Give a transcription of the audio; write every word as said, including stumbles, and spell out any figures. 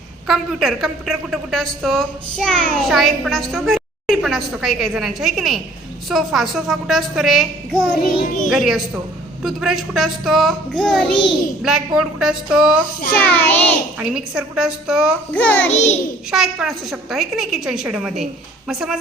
Computer. Computer कुठं कुठं असतो? शाळेत. शाळेत पण असतो, घरी पण असतो काही काही जणांच्या, आहे की नाही? सोफा. सोफा कुठं असतो रे? घरी. घरी असतो. टूथब्रश कुठं असतो? घरी. ब्लॅकबोर्ड कुठं असतो? शाळेत. आणि मिक्सर कुठं असतो? घरी. शाळेत पण असू शकतो, आहे की नाही, किचन शेडमध्ये. मग समज.